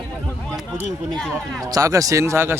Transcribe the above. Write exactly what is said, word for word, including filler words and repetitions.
ยังผู้หญิงคนหนึงที่ว่าเป็นหมอ สาวกสินสาวก